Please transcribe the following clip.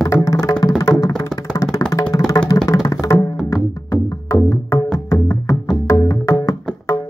(no speech)